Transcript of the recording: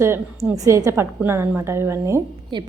Mixie అయితే పట్టుకున్నాను అనమాట ఇవన్నీ.